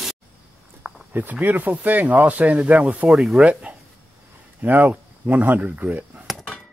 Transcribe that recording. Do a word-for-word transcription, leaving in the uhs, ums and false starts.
It's a beautiful thing, all sanded down with forty grit. Now one hundred grit.